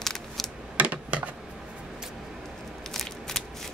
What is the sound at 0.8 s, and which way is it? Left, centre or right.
Computer keyboard, right.